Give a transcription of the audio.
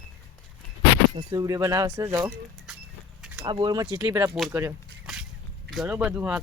મસ્ત વિડીયો બનાવે છે. જાઓ, આ બોરમાં ચેટલી પેલા બોર કર્યો, ઘણું બધું. હા.